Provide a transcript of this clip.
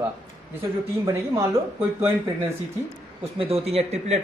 जैसे जो टीम बनेगी, मान लो कोई ट्विन प्रेगनेंसी थी, उसमें 2-3 या ट्रिपलेट।